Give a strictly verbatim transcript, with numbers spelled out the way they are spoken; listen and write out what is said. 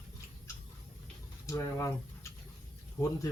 แม่ว่า ผลที่